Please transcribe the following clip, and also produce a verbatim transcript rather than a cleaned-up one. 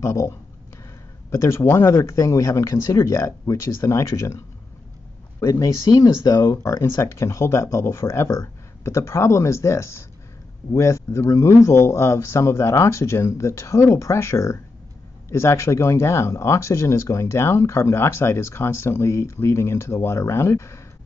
Bubble. But there's one other thing we haven't considered yet, which is the nitrogen. It may seem as though our insect can hold that bubble forever, but the problem is this. With the removal of some of that oxygen, the total pressure is actually going down. Oxygen is going down, carbon dioxide is constantly leaving into the water around it.